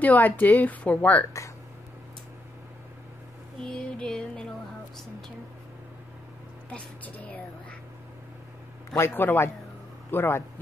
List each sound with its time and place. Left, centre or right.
0.0 s speech: left
3.7 s music: centre
8.9 s a man's voice: left